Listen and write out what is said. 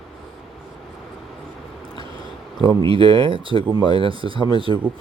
그럼 1의 제곱 마이너스 3의 제곱.